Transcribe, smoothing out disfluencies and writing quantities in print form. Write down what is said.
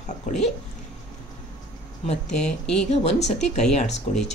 ಹಾಕ್ಕೊಳ್ಳಿ. ಮತ್ತು ಈಗ ಒಂದು ಸತಿ ಕೈ ಆಡಿಸ್ಕೊಳ್ಳಿ.